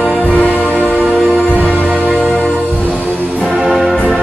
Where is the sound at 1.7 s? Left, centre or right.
Right.